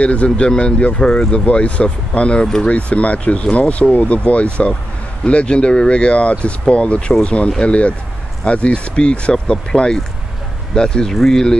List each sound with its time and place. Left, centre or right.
0.0 s speech: left
2.4 s speech: centre
2.7 s speech: left; by 11.5 s centre